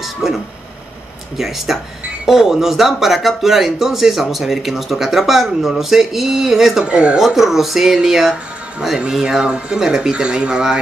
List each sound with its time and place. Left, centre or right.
0.0 s vehicle: centre
1.7 s speech: centre
6.9 s speech: right
7.2 s speech: centre